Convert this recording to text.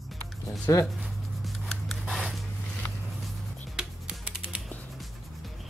That's it.